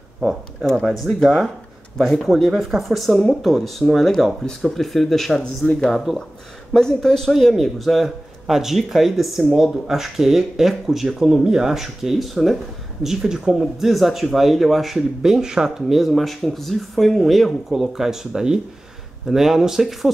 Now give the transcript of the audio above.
Ó, ela vai desligar, vai recolher, vai ficar forçando o motor. Isso não é legal, por isso que eu prefiro deixar desligado lá. Mas então é isso aí, amigos. É a dica aí desse modo, acho que é eco de economia, acho que é isso, né? Dica de como desativar ele, eu acho ele bem chato mesmo, acho que inclusive foi um erro colocar isso daí, né? A não ser que fosse